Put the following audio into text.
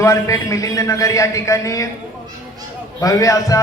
पेठ मिलिंद नगर या ठिकाणी भव्य असा.